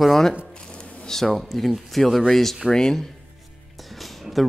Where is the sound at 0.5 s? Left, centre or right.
Centre.